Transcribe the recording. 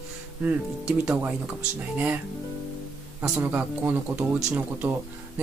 うん、行ってみた方がいいのかもしれないね。まあ、その学校のこと、お家のこと、ね。